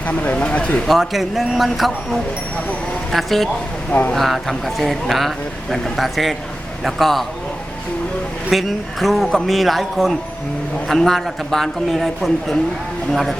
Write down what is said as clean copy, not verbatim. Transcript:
ทำอะไรมั่งอาชีพ ก็ที่หนึ่งมันเขาปลูก เกษตร ทำเกษตรนะมันทำเกษตร แล้วก็ เป็นครูก็มีหลายคน ทำงานรัฐบาลก็มีหลายคนเป็นทำงานรัฐ